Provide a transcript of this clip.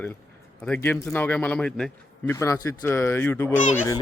आता गेमचं नाव काय मला माहीत नाही, मी पण अशीच यूट्यूबवर बघितलेली.